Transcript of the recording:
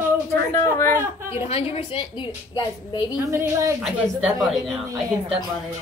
Turned over. Dude, 100%. Dude, guys, maybe. How many legs? I can step on it now. I can step on it.